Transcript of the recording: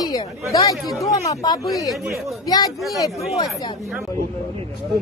Дайте дома побыть. 5 дней просят.